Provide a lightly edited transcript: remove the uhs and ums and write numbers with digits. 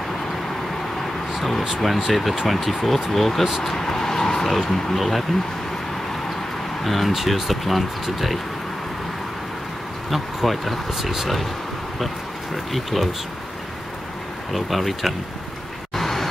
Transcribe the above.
So it's Wednesday the 24th of August 2011, and here's the plan for today. Not quite at the seaside, but pretty close. Hello Barry Town.